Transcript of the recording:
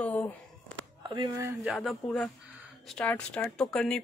तो अभी मैं ज़्यादा पूरा स्टार्ट तो कर नहीं।